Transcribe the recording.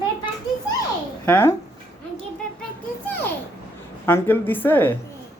হ্যাঁ, আঙ্কেল দিছে।